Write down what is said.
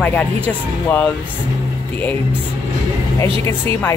My God, he just loves the apes. As you can see, my